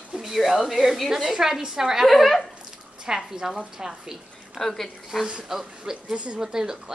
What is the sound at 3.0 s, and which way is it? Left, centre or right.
A woman's voice, centre.